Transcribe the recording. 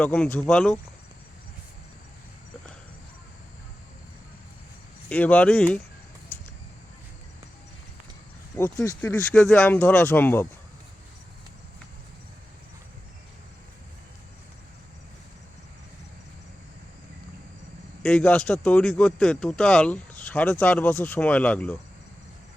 রকম ঝোপালুক। এবারই 25-30 কেজি আম ধরা সম্ভব। এই গাছটা তৈরি করতে টোটাল 4.5 বছর সময় লাগলো।